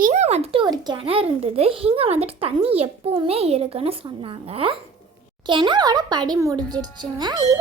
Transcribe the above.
இங்கே வந்துட்டு ஒரு கிணறு இருந்தது. இங்கே வந்துட்டு தண்ணி எப்பவுமே இருக்குன்னு சொன்னாங்க. கிணறோட படி முடிஞ்சிருச்சுங்க. இது.